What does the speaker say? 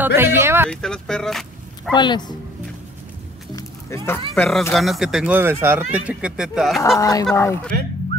Te lleva. ¿Viste las perras? ¿Cuáles? Estas perras ganas que tengo de besarte, chiquitita. Ay, bye. Ven.